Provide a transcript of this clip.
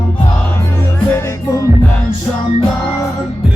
Ağrı felek mumdan şamdan.